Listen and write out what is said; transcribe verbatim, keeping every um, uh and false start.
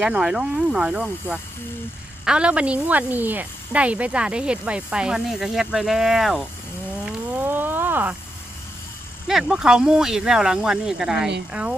ยหน่อยลงหน่อยลงตัว อืมเอาแล้วบัดนี้งวดนี้ได้ไปจ้าได้เฮ็ดไว้ไป งวดนี้ก็เฮ็ดไว้แล้ว โอ้ เลขบ่เข้าหมู่อีกแล้วล่ะงวดนี้ก็ได้ เอา